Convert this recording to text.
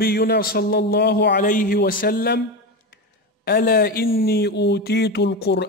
نبينا صلى الله عليه وسلم: ألا إني أوتيت القرآن.